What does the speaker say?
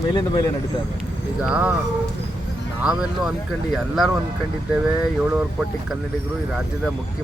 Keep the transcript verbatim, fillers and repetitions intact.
ಮೇಲಿಂದ ಮೇಲೆ ನಡೀತಾ ಇದೆ. ಈಗ ನಾವೆಲ್ಲೋ ಅನ್ಕೊಂಡು, ಎಲ್ಲರೂ ಅನ್ಕೊಂಡಿದ್ದೇವೆ, ಏಳುವರೆ ಕೋಟಿ ಕನ್ನಡಿಗರು ಈ ರಾಜ್ಯದ ಮುಖ್ಯ.